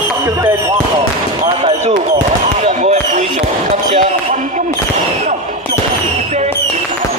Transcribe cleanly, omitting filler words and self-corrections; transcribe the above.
经济团吼，啊，大主吼，我非常感谢。